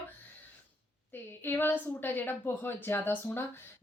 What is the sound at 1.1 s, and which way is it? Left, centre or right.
A woman's voice, left.